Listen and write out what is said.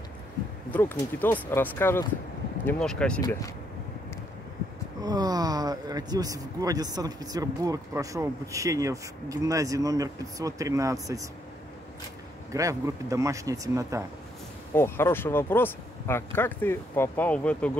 Друг Никитос расскажет немножко о себе. Родился в городе Санкт-Петербург, прошел обучение в гимназии номер 513. Играю в группе «Домашняя темнота». О, хороший вопрос. А как ты попал в эту группу?